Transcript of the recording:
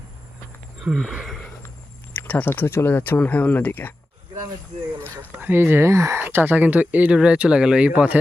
চাচা তো চলে যাচ্ছে মনে হয় অন্যদিকে। এই যে চাচা কিন্তু এই রোডে চলে গেল এই পথে।